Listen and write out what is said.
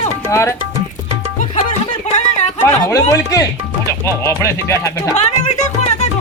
તારે કોઈ ખબર ખબર પડે ને આખો પણ હવળે બોલ કે હોભળે છે બેઠા બેઠા. બાને વળી કોણ હતા?